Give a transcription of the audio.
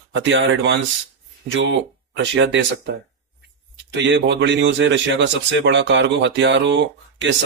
हथियार एडवांस जो रशिया दे सकता है। तो ये बहुत बड़ी न्यूज़ है। रशिया का सबसे बड़ा कार्गो हथियारों के।